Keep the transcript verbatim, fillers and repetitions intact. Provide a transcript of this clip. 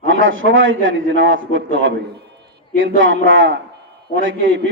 আমরা সবাই জানি যে নামাজ পড়তে হবে, কিন্তু আমরা অনেকেই।